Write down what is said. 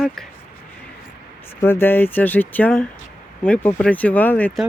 Складається життя. Ми попрацювали так.